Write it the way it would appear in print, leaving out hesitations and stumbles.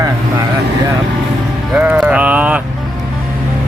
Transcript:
มาแล้วครับ อ่า